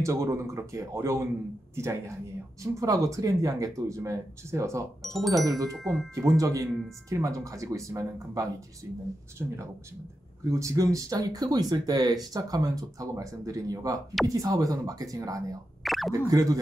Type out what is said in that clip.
적으로는 그렇게 어려운 디자인이 아니에요. 심플하고 트렌디한 게 또 요즘에 추세여서 초보자들도 조금 기본적인 스킬만 좀 가지고 있으면 금방 익힐 수 있는 수준이라고 보시면 돼요. 그리고 지금 시장이 크고 있을 때 시작하면 좋다고 말씀드린 이유가 PPT 사업에서는 마케팅을 안 해요. 근데 그래도